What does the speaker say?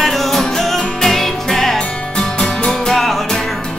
Of the main track, Marauder.